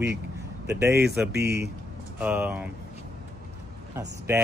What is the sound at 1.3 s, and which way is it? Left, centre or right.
Speech, right.